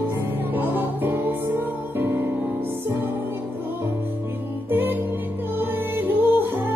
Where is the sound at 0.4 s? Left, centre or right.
Right.